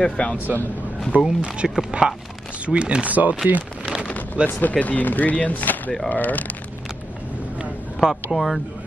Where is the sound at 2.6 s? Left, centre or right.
Right.